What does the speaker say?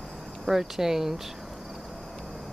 For a change.